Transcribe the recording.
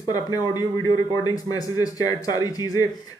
पर अपने audio video recordings, messages, chat, सारी चीज़ें।